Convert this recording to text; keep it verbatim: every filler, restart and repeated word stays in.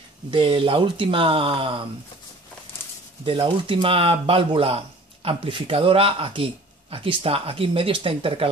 De la última de la última válvula amplificadora aquí. Aquí está, aquí en medio está intercalado.